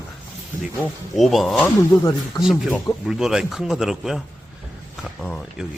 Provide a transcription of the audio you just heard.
그리고 5번 물도다리도 큰 놈 10kg 물도다리 큰 거 들었고요. 여기.